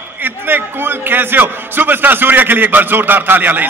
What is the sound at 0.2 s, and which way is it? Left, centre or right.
A man's voice, right.